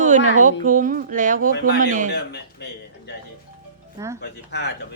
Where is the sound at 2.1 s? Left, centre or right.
Left.